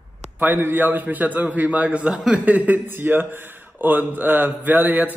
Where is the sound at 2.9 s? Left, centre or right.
Right.